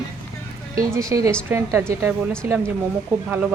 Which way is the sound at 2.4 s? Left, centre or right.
Right.